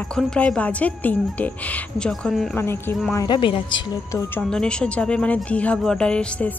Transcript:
এখন প্রায় বাজে 3টে, যখন মানে কি মায়েরা বেরাচ্ছিল। তো চন্দনেশ্বর যাবে মানে দীঘা বর্ডারের শেষ।